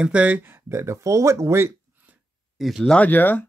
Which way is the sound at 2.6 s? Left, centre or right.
Centre.